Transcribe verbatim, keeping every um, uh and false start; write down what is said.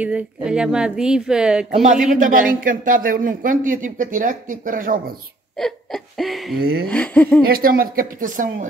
Olha a Madiva. A Madiva estava ali encantada, eu num canto e eu tive que atirar, que tive que arranjar o vaso. Esta é uma decapitação.